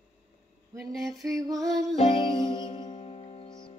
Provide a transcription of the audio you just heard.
When everyone leaves.